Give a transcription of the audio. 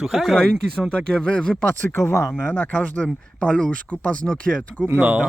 Ukrainki są takie wypacykowane na każdym paluszku, paznokietku, prawda?